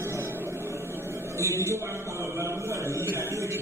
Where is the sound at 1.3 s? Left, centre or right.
Right.